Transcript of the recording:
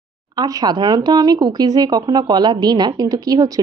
আর সাধারণত আমি কুকিজে কখনো কলা দিই না, কিন্তু কী হচ্ছিল।